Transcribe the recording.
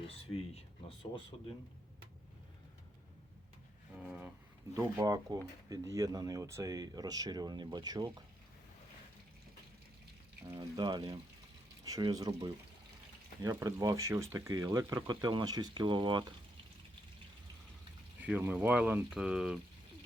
Свій насос один. До баку під'єднаний оцей розширювальний бачок. Далі, що я зробив? Я придбав ще ось такий електрокотел на 6 кВт фірми Vaillant.